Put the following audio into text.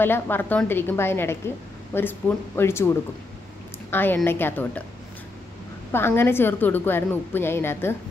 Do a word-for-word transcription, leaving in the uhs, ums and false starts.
പോലെ വറുത്തോണ്ടിരിക്കുമ്പോൾ അതിനിടയ്ക്ക് ഒരു സ്പൂൺ ഒഴിച്ചു കൊടുക്കും ആ എണ്ണയ്ക്കകത്തോട്ട്. അപ്പോൾ അങ്ങനെ ചേർത്ത് കൊടുക്കുമായിരുന്നു ഉപ്പ് ഞാൻ ഇതിനകത്ത്.